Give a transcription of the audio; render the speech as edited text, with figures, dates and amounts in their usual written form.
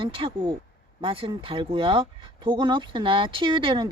차고 맛은 달고요. 독은 없으나 치유되는.